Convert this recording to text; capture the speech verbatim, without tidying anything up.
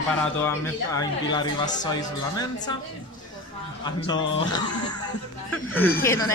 Imparato a, met- a impilare i vassoi sulla mensa. Hanno Che non.